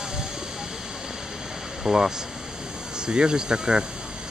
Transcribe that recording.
Класс. Свежесть такая.